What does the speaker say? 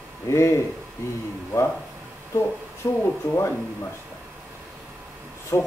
ええ、いいわ、と蝶々は言いました。そ